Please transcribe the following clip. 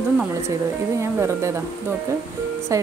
ഇതും നമ്മൾ ചെയ്തത്. ഇത് ഞാൻ വെറുതെ ഇതൊക്കെ.